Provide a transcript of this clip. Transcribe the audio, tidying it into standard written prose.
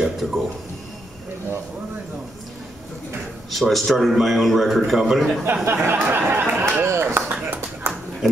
Skeptical. So I started my own record company. Yes. And